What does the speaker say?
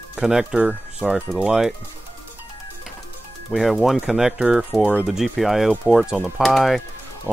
Connector, sorry for the light. We have one connector for the GPIO ports on the Pi.